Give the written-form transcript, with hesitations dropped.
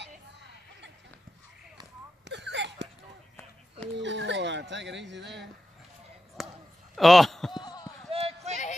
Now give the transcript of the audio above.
Ooh, take it easy there. Oh.